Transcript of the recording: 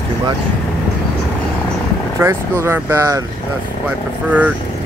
Too much. The tricycles aren't bad. That's my preferred.